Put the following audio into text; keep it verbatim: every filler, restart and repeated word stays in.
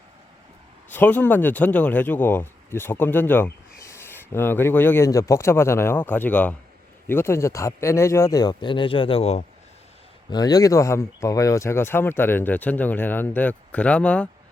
솔순만 이제 전정을 해주고, 이 소금 전정, 어, 그리고 여기 이제 복잡하잖아요, 가지가. 이것도 이제 다 빼내줘야 돼요. 빼내줘야 되고, 어, 여기도 한번 봐봐요. 제가 삼월 달에 이제 전정을 해놨는데 그나마.